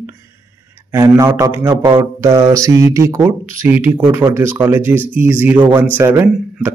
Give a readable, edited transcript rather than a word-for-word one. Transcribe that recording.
And now talking about the CET code. CET code for this college is E017. The